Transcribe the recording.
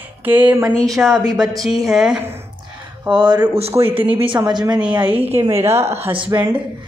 कि मनीषा अभी बच्ची है और उसको इतनी भी समझ में नहीं आई कि मेरा हस्बैंड।